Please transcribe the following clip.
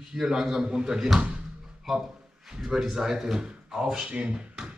Hier langsam runtergehen, hopp, über die Seite, aufstehen.